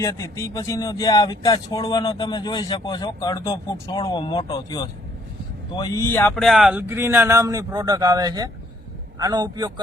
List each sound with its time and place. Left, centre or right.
0.0 s speech: centre